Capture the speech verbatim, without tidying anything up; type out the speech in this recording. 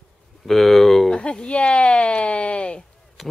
Boo. Yay.